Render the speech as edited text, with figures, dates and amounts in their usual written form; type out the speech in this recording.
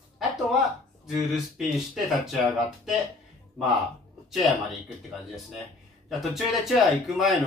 あとはズールスピンして立ち上がって、まあチェアまで行くって感じですね。じゃあ途中でチェア行く前の